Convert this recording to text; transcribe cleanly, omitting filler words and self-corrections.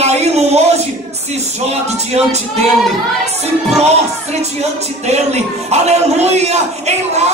Caílo hoje, se jogue diante dele, se prostre diante dele, aleluia, em